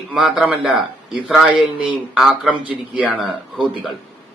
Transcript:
മാത്രമല്ല, ഇസ്രായേലിനെയും ആക്രമിച്ചിരിക്കുകയാണ് ഹൂത്തികൾ.